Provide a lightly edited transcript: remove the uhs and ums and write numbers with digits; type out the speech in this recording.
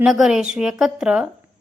નગરેષુ એકત્ર.